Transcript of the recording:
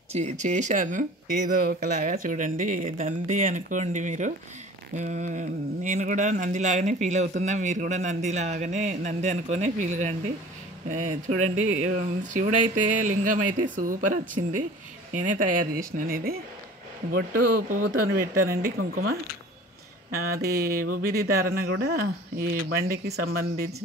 చేశాను ఏదో ఒకలాగా. చూడండి, నంది అనుకోండి మీరు. నేను కూడా నందిలాగానే ఫీల్ అవుతున్నా, మీరు కూడా నందిలాగానే నంది అనుకోనే ఫీల్ కండి. చూడండి, శివుడైతే లింగం అయితే సూపర్ వచ్చింది. నేనే తయారు చేసినాను ఇది. బొట్టు పువ్వుతో పెట్టానండి, కుంకుమ. అది ఉబిరి ధారణ కూడా ఈ బండికి సంబంధించిన.